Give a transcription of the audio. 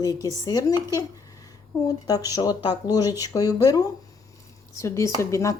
Великі сирники. От, так що отак ложечкою беру, сюди собі.